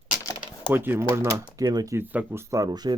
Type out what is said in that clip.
Потім можна кинути таку стару шину.